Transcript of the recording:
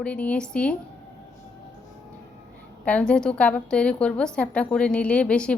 করে নিয়েছি, কারণ যেহেতু কাবাব তৈরি করব, চ্যাপটা করে নিলে বেশি।